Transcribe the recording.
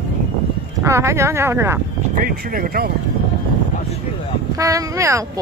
啊，还行，挺好吃的。给你吃这个招牌。它面。